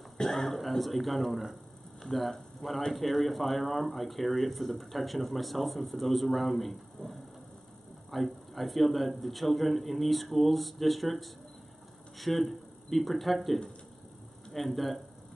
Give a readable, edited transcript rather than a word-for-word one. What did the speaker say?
And as a gun owner, that when I carry a firearm, I carry it for the protection of myself and for those around me. I feel that the children in these schools districts should be protected and that